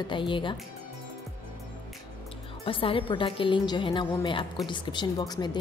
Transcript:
बताइएगा। और सारे प्रोडक्ट के लिंक जो है ना वो मैं आपको डिस्क्रिप्शन बॉक्स में दे।